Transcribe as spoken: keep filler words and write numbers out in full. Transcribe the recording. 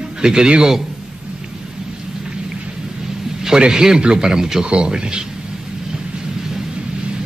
De que Diego fuera ejemplo para muchos jóvenes.